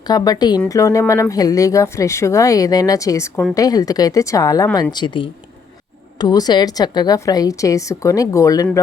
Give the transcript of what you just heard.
కాబట్టి ఇంట్లోనే మనం హెల్తీగా ఫ్రెష్గా ఏదైనా చేసుకుంటే హెల్త్కి అయితే చాలా మంచిది. టూ సైడ్స్ చక్కగా ఫ్రై చేసుకొని గోల్డెన్ బ్రౌన్.